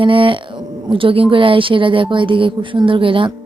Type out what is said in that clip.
এখানে জগিং করে এসে দেখো এদিকে খুব সুন্দর করে।